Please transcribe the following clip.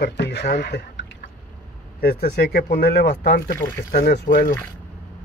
Fertilizante. Este sí hay que ponerle bastante porque está en el suelo.